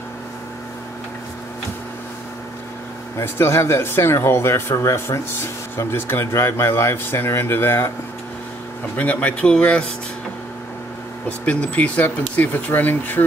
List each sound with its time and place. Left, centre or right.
3.2 s speech: left
8.9 s speech: left
11.2 s speech: centre